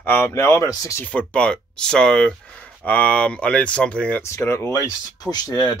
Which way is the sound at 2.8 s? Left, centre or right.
Left.